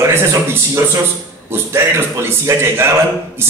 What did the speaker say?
Esos viciosos, ustedes los policías llegaban y